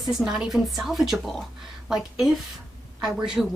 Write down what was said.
This is not even salvageable. Like, if I were to